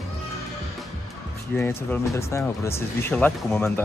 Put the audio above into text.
Přijde něco velmi drsného, protože si zvýšil laťku momentálně.